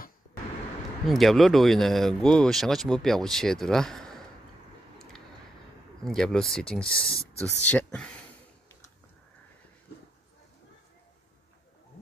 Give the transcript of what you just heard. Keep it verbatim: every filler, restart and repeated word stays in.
갸블로 도이네 고 샹가 뭐 빼고 체더라. 갸블로 sitting to.